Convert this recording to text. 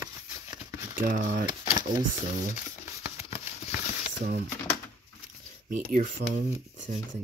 Got also some Mi earphone Samsung.